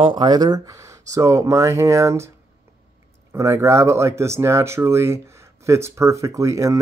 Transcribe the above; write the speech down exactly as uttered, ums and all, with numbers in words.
Either. So my hand, when I grab it like this naturally, fits perfectly in